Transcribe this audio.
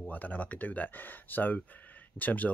I don't know if I could do that. So in terms of